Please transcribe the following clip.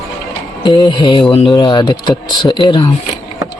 এ হে বন্ধুরা, দেখতে পাচ্ছ এরম।